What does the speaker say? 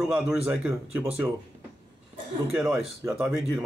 Jogadores aí que, tipo assim, o Du Queiroz já tá vendido.